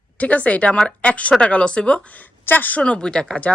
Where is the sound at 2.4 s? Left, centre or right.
Left.